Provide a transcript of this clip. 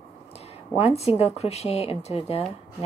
1 single crochet into the